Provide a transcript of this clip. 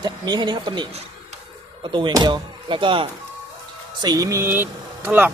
มีแค่นี้ครับตำหนิ ประตูอย่างเดียว แล้วก็ สีมีถลอก